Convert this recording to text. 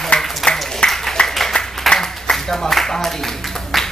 Minta maaf Pak Hari.